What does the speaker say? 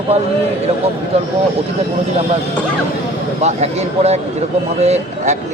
রাজ্যপাল নিয়ে এরকম বিতর্ক অতীতে কোনোদিন আমরা শুনিনি, বা একের পর এক এরকমভাবে এক।